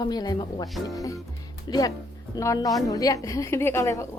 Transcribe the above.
มีอะไรมาอวดเนี่ยเรียกนอนนอนอยู่เรียก เรียกอะไรมาอวด